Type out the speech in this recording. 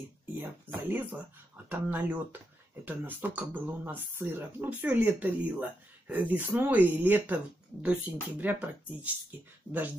Я залезла, а там налет. Это настолько было у нас сыро. Ну, все лето лило. Весной и лето до сентября практически. Дожди.